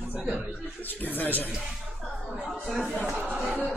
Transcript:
出検されしない。